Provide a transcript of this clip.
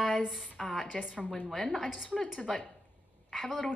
Guys, Jess from WinWin. I just wanted to have a little